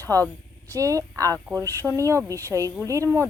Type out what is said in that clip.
সবচেয়ে আকর্ষণীয় বিষয়গুলির।